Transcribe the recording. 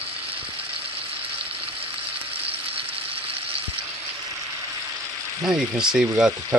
Now you can see we got the